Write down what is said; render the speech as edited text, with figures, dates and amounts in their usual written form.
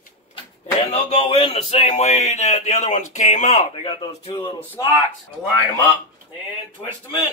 And they'll go in the same way that the other ones came out. They got those two little slots. I'll line them up and twist them in.